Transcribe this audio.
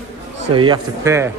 So you have to pay.